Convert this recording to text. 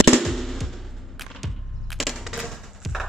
(no speech)